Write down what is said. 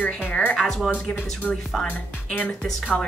Your hair, as well as give it this really fun amethyst color.